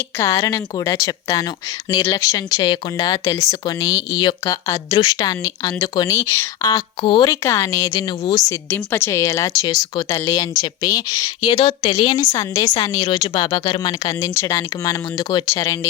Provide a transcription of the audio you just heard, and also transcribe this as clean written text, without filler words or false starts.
కారణం కూడా చెప్తాను. నిర్లక్ష్యం చేయకుండా తెలుసుకొని ఈ యొక్క అదృష్టాన్ని అందుకొని ఆ కోరిక అనేది నువ్వు సిద్ధింపచేయేలా చేసుకో తల్లి అని చెప్పి ఏదో తెలియని సందేశాన్ని ఈరోజు బాబాగారు మనకు అందించడానికి మన ముందుకు వచ్చారండి.